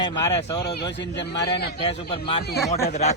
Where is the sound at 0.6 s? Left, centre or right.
Left.